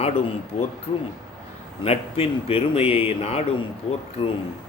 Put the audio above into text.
நாடும் போற்றும், நட்பின் பெருமையை நாடும் போற்றும்.